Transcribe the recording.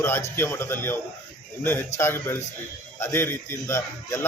ರಾಜಕೀಯ ಮಟ್ಟದಲ್ಲಿ ಅವರು ಇನ್ನೂ ಹೆಚ್ಚಾಗಿ ಬೆಳೆಸಲಿ. ಅದೇ ರೀತಿಯಿಂದ ಎಲ್ಲ.